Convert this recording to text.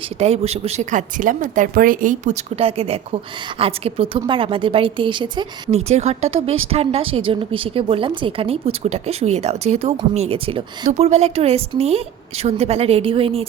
সেটাই বসে বসে খাচ্ছিলাম। আর তারপরে এই পুচকুটাকে দেখো, আজকে প্রথমবার আমাদের বাড়িতে এসেছে। নিচের ঘরটা তো বেশ ঠান্ডা, সেই জন্য পিসিকে বললাম যে এখানেই পুচকুটাকে শুইয়ে দাও, যেহেতু ও ঘুমিয়ে গেছিলো। দুপুরবেলা একটু রেস্ট নিয়ে সন্ধেবেলা রেডি হয়ে নিয়েছি।